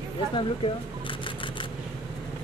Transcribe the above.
Yes ma'am, look here.